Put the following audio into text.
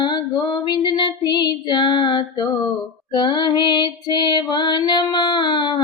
ગોવિંદ નથી જાતો, કહે છે વનમાં.